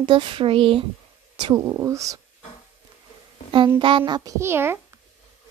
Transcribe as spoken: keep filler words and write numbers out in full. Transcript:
The free tools. And then up here,